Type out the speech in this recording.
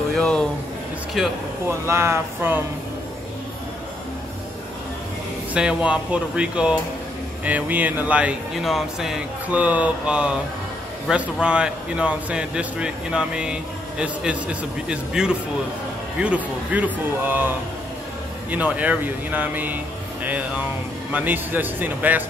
Yo, it's Kip reporting live from San Juan, Puerto Rico, and we in the, like, you know what I'm saying, club, restaurant, you know what I'm saying, district, you know what I mean? It's beautiful, beautiful, beautiful, you know, area, you know what I mean? And my niece said she seen a basketball.